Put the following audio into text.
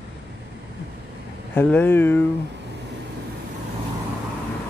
Hello.